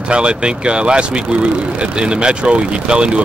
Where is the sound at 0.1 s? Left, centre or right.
Right.